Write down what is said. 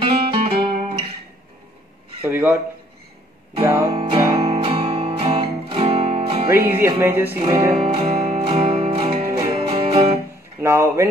So we got down, down. Very easy, F major, C major, G major. Now when